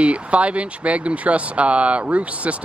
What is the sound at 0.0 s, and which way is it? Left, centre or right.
Speech, right.